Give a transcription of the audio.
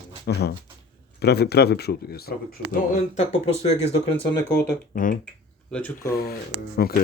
Aha. Prawy przód jest. Prawy przód. No tak po prostu jak jest dokręcone koło, tak leciutko. Okej.